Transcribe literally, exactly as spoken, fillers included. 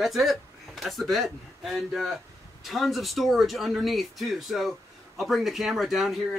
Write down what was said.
That's it. That's the bed. And uh, tons of storage underneath too. So I'll bring the camera down here.